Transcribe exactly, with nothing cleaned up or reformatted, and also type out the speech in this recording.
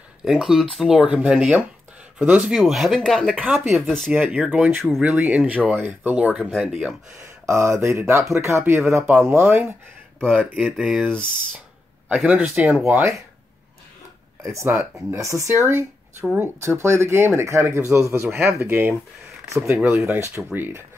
It includes the Lore Compendium. For those of you who haven't gotten a copy of this yet, you're going to really enjoy the Lore Compendium. Uh, they did not put a copy of it up online, but it is... I can understand why. It's not necessary to, to play the game, and it kind of gives those of us who have the game something really nice to read.